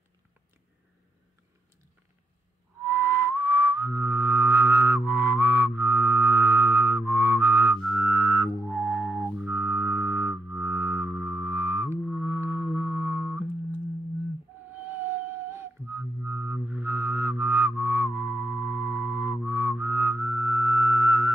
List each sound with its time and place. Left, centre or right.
2.8 s whistling: right
5.8 s music: right
9.5 s music: right
14.7 s whale vocalization: right
16.3 s music: right
16.7 s music: right
19.4 s whistling: right